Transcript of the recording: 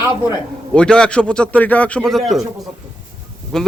ওইটাও 175, এটাও 175। 175।